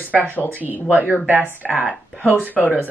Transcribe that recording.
Specialty, what you're best at. Post photos.